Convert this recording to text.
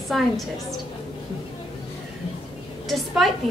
Scientist. Despite